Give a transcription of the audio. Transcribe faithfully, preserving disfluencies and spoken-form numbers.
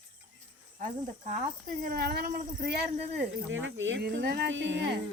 அது இந்த காத்துங்கிறதுனால தான் நம்மளுக்கு ஃப்ரீயாக இருந்தது. இல்லைன்னாச்சுங்க.